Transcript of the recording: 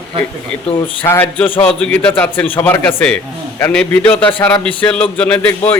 একটু সাহায্য সহযোগিতা চাচ্ছেন সবার কাছে, কারণ এই ভিডিওটা সারা বিশ্বের লোকজনে দেখবো।